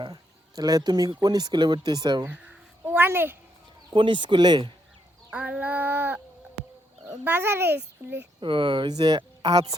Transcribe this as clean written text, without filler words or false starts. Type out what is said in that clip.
তাহলে তুমি কোন স্কুলে পড়তে চাও? ওয়ানে। কোন স্কুলে? বাজারে স্কুলে। ও, ওই যে আহাত।